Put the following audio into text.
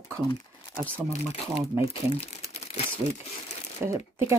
Com of some of my card making this week. They get